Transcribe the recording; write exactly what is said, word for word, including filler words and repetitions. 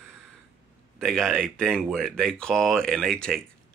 They got a thing where they call and they take